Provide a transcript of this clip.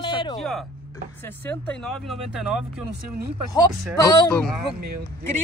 Isso aqui, ó, R$ 69,99, que eu não sei nem pra que serve. Roupão. Ah, meu Deus.